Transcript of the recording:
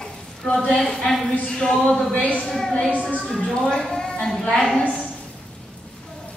Protect and restore the wasted places to joy and gladness.